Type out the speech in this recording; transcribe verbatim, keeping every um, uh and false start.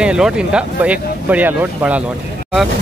लोट इनका एक बढ़िया लोट, बड़ा लोट।